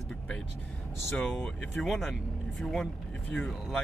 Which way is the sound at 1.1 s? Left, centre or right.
Centre.